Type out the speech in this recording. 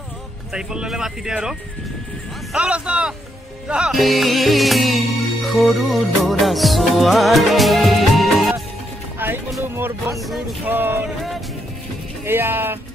যাই পেলাই মাতি দে আৰু। সৰু ল'ৰা ছোৱালী। আহি গলো মোৰ বন্ধুৰ ঘৰ। এয়া।